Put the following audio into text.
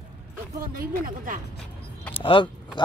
Con đấy mới là con già.